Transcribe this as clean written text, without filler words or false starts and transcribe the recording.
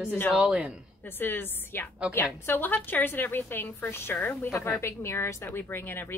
This is all in. This is, yeah. Okay. Yeah. So we'll have chairs and everything for sure. We have our big mirrors that we bring in everything.